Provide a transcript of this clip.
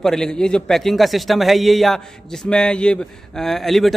पर ये जो पैकिंग का सिस्टम है ये, या जिसमें ये एलिवेटर।